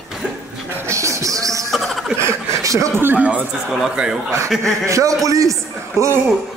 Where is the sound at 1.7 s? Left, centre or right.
Centre.